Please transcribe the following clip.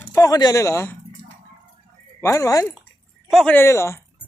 พ่อคนเดียวเลยเหรอ หวานหวาน พ่อคนเดียวเลยเหรอ?